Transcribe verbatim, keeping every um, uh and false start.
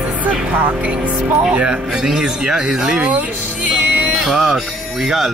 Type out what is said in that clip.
Is this a parking spot? Yeah, I think he's, yeah, he's leaving. Oh shit. Fuck, we got